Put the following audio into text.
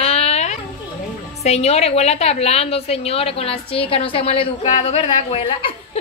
Señores, Güela está hablando, señores, con las chicas, no sean mal educados, ¿verdad, Güela?